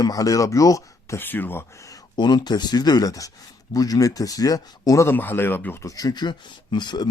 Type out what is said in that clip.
Mahalle i'rab yok. Tefsiruha. Onun tefsiri de öyledir. Bu cümle tefsiriye ona da mahalle i'rab yoktur. Çünkü.